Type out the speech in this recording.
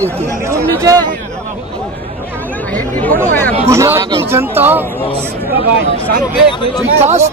હતી. ગુજરાતની જનતા વિકાસ.